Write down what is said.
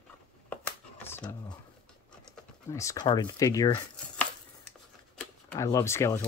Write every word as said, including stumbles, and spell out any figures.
So, nice carded figure. I love Skeletor.